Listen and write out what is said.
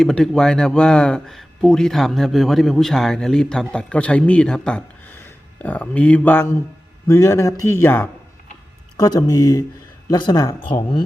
บันทึกไว้นะครับว่าผู้ที่ทำนะครับโดยเฉพาะที่เป็นผู้ชายนะรีบทำตัดก็ใช้มีดนะครับตัด มีบางเนื้อนะครับที่หยาบ ก็จะมีลักษณะของ